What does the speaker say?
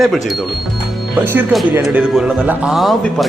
Enable ചെയ്തോളൂ. ബഷീർ ഖാ ബിരിയാണിയുടെ ഇതുപോലുള്ള നല്ല ആവി.